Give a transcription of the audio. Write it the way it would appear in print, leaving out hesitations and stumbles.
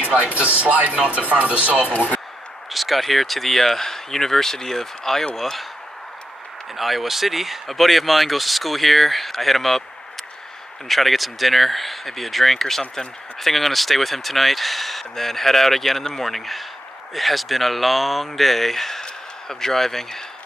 Like just sliding off the front of the sofa. Just got here to the University of Iowa in Iowa City. A buddy of mine goes to school here. I hit him up and try to get some dinner, maybe a drink or something. I think I'm gonna stay with him tonight and then head out again in the morning. It has been a long day of driving.